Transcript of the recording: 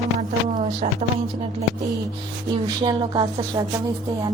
మాత్రం శ్రద్ధ వహించినట్లయితే, ఈ విషయంలో కాస్త శ్రద్ధ వహిస్తే.